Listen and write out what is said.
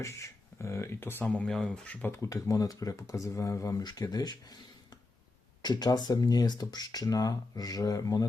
I to samo miałem w przypadku tych monet, które pokazywałem Wam już kiedyś. Czy czasem nie jest to przyczyna, że moneta